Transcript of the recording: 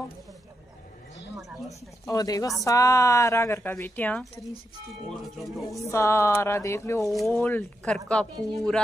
और देखो सारा घर का बेटियां सारा देख लो, ऑल घर का पूरा।